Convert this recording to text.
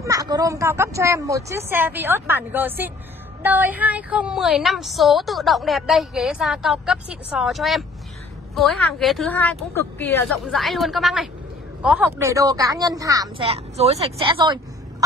Mạ chrome cao cấp cho em một chiếc xe Vios bản G xịn đời 2015, số tự động đẹp đây, ghế da cao cấp xịn sò cho em. Với hàng ghế thứ hai cũng cực kỳ là rộng rãi luôn các bác này. Có hộc để đồ cá nhân, thảm sẽ rối sạch sẽ rồi.